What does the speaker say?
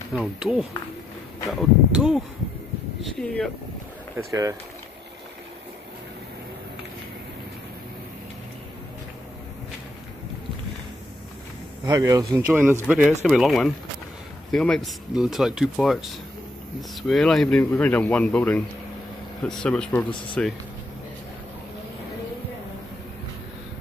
Oh, door. Oh, door. Shit. Let's go. I hope you guys are enjoying this video. It's gonna be a long one. I think I'll make this into like two parts. We've only done one building. There's so much more of this to see.